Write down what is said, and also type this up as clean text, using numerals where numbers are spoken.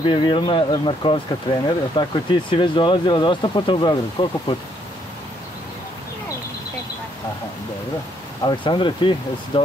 Je Vilma Markovska trener, je li tako? Ti si već dolazila dosta puta u Beograd, koliko puta? Ne, 5 puta. Aha, dobro. Aleksandra, ti jesi